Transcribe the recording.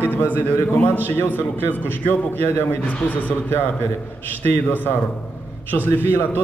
Câteva zile. Eu recomand și eu să lucrez cu Șchiopul, că ea de-am e dispusă să-l te apere. Știi dosarul. Și o să le fie la toți.